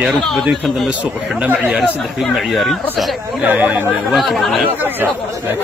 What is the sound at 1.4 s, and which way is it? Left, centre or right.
Speech, right.